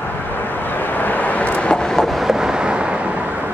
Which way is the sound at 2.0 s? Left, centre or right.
Centre.